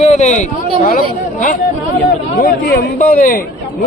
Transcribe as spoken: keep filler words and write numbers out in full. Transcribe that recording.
நூத்தி எண்பது.